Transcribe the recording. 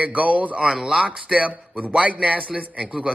Their goals are in lockstep with white nationalists and Ku Klux.